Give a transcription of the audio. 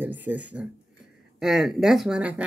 System. And that's what I